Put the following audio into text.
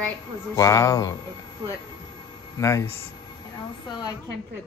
Right position. Wow. It flip. Nice. And also I can put